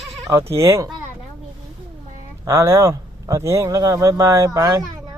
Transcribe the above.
เอาทิ้ง ป้าหลาน้องบีบีเพิ่งมา เอาเร็ว เอาทิ้งแล้วก็ bye bye ไป ป้าหลาน้